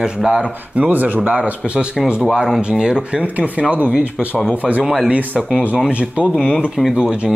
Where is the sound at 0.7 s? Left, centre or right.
Right.